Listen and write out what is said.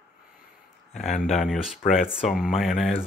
And then you spread some mayonnaise